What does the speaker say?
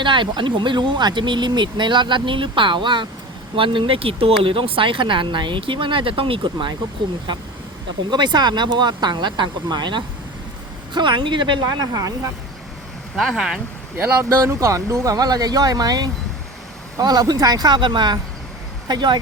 ได้อันนี้ผมไม่รู้อาจจะมี limit ในรัฐรัฐนี้หรือเปล่าว่า วันหนึ่งได้กี่ตัวหรือต้องไซส์ขนาดไหน คิดว่าน่าจะต้องมีกฎหมายควบคุมครับ แต่ผมก็ไม่ทราบนะ เพราะว่าต่างรัฐต่างกฎหมายนะ ข้างหลังนี่ก็จะเป็นร้านอาหารครับ ร้านอาหาร เดี๋ยวเราเดินดูก่อนดูก่อนว่าเราจะย่อยไหม เพราะว่าเราเพิ่งทานข้าวกันมา ถ้าย่อย